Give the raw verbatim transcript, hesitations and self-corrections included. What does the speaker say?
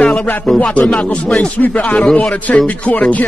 Rapping, watch a knock slang, sweep it out of order, tape recorder, can't.